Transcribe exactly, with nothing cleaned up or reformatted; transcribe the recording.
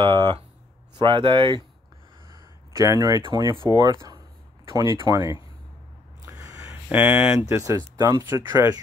Uh, Friday, January twenty-fourth, twenty twenty. And this is Dumpster Treasure.